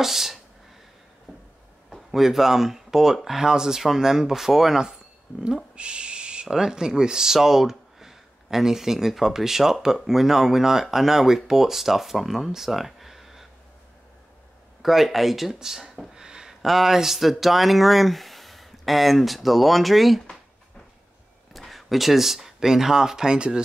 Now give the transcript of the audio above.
We've bought houses from them before, and I'm not I don't think we've sold anything with Property Shop, but I know we've bought stuff from them, so great agents. It's the dining room and the laundry, which has been half painted.